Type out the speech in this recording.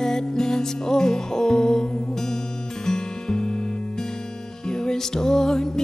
Sadness for hope. You restored me.